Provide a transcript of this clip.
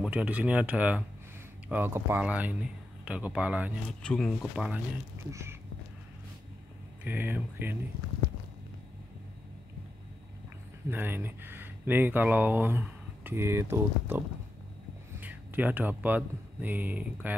Kemudian di sini ada kepala ini, ada kepalanya, ujung kepalanya. Oke, ini. Nah, ini kalau ditutup dia dapat nih kayak.